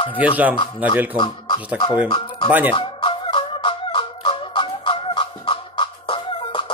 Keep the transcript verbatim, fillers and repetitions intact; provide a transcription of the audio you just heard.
Wjeżdżam na wielką, że tak powiem, banię.